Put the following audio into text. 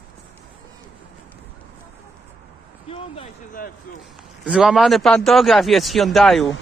Hyundai się zepsuł. Złamany pantograf jest w Hyundaiu.